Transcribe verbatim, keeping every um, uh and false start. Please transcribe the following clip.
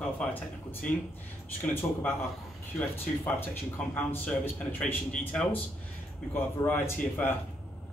Fire Technical Team. Just going to talk about our Q F two fire protection compound service penetration details. We've got a variety of uh,